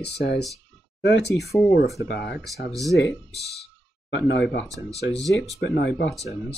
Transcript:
It says 34 of the bags have zips but no buttons. So zips but no buttons.